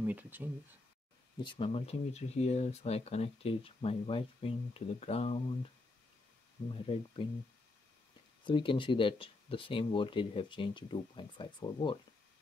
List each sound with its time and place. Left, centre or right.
0.0 s speech: centre
1.4 s speech: centre
6.7 s speech: centre
8.5 s speech: centre